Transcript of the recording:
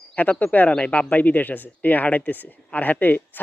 হেতার তো প্যারা নাই, বাপ ভাই বিদেশ আছে, টিয়া হারাইতেছে। আর হাতে।